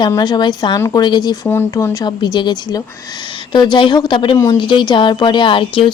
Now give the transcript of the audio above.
আমরা সবাই স্নান করে গেছি, ফোন টোন সব ভিজে গেছিলো। তো যাই হোক, তারপরে মন্দিরে যাওয়ার পরে আর কেউ